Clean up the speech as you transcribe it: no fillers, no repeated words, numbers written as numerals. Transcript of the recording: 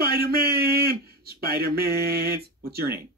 Spider-Man! Spider-Man! What's your name?